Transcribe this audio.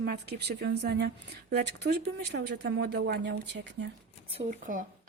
Matki przywiązania, lecz któżby myślał, że ta młoda łania ucieknie? Córko.